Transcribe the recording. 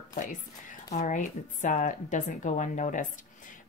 Workplace. All right, it doesn't go unnoticed.